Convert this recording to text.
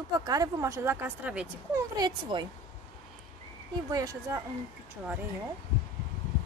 După care vom așeza castraveții, cum vreți voi. Îi voi așeza în picioare eu.